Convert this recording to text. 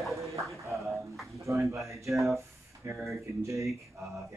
I'm joined by Jeff, Eric, and Jake. If you